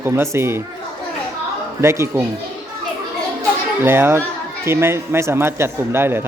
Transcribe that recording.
กลุ่มละ4ได้กี่กลุ่ม แล้วที่ไม่สามารถจัดกลุ่มได้เหลือเท่า